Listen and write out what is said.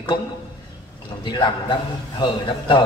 Cúng, chỉ làm đám thờ đám tờ.